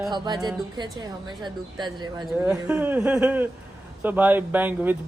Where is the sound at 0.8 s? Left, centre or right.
Centre.